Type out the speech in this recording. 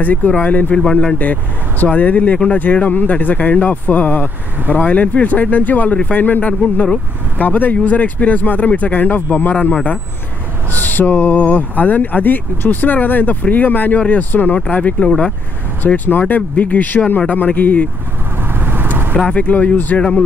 Classic royal Enfield బండ్లు అంటే. So అదేది లేకుండా చేయడం that is a kind of Royal Enfield side నుంచి వాళ్ళు రిఫైన్మెంట్ అనుకుంటున్నారు. కాకపోతే యూజర్ ఎక్స్పీరియన్స్ మాత్రం it's a kind of bummer అనమాట. సో అది చూస్తున్నారు కదా ఎంత ఫ్రీగా మాన్యువర్ చేస్తున్నానో ట్రాఫిక్లో కూడా. So it's not a big issue అనమాట మనకి ట్రాఫిక్లో యూజ్ చేయడం.